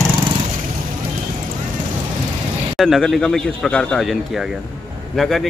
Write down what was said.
नगर निगम में किस प्रकार का आयोजन किया गया? नगर।